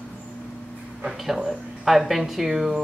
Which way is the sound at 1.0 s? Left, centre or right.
Centre.